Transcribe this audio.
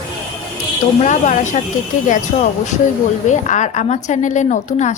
তোমরা বারাসাত কে কে গেছো অবশ্যই বলবে। আর আমার চ্যানেলে নতুন।